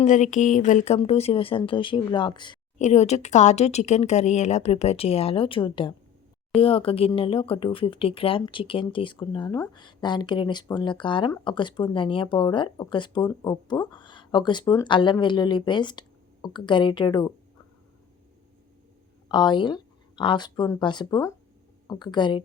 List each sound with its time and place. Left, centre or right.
0.0 s speech: left
19.3 s speech: centre